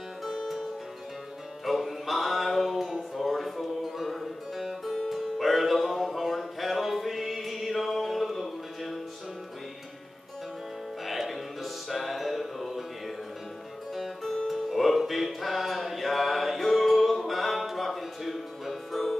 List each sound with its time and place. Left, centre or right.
0.2 s music: centre
1.7 s a sound: centre
11.1 s music: centre
13.9 s music: centre